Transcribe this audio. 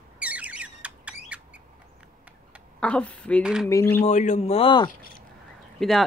Aferin benim oğluma. Bir daha.